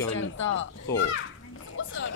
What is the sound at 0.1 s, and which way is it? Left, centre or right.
A child's voice, left.